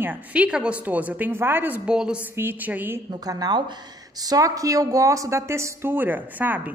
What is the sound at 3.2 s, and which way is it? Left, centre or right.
Speech, right.